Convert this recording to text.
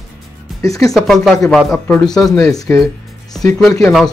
इसकी सफलता के बाद अब प्रोड्यूसर्स ने इसके सीक्वल की अनाउंसमेंट।